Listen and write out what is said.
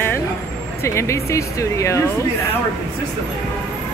To NBC Studios. It used to be an hour consistently.